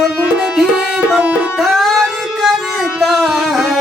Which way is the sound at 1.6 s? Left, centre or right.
Centre.